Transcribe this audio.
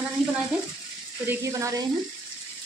खाना नहीं बनाए थे, तो देखिए बना रहे हैं।